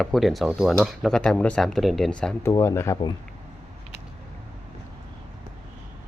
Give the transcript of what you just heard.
คู่เด่น 2 ตัวเนาะแล้วก็ตามด้วย3ตัวเด่นเด่น3ตัวนะครับผม